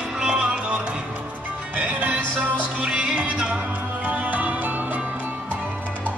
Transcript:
Al dormir en esa oscuridad.